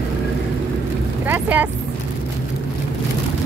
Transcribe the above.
Gracias.